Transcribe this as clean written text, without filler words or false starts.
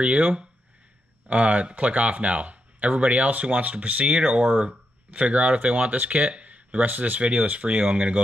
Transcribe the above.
You, click off now. Everybody else who wants to proceed or figure out if they want this kit, the rest of this video is for you. I'm going to go